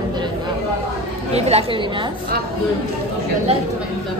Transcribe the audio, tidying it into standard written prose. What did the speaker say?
كيف الأكل ريماس؟